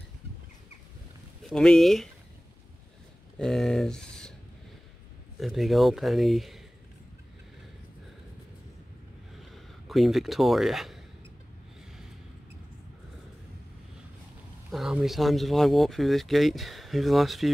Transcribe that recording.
For me is a big old penny, Queen Victoria. And how many times have I walked through this gate over the last few